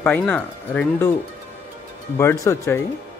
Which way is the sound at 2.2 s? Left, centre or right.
Centre.